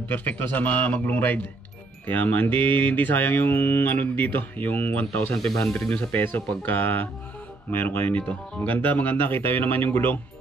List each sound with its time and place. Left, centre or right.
0.1 s mantra: left